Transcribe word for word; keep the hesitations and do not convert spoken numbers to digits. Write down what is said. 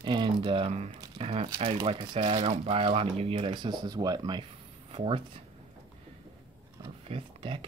And um, I, like I said, I don't buy a lot of Yu-Gi-Oh decks. This is what, my fourth or fifth deck?